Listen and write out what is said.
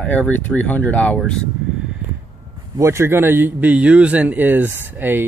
Every 300 hours. What you're going to be using is a